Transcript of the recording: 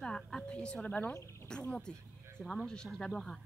Pas à appuyer sur le ballon pour monter. C'est vraiment, je cherche d'abord à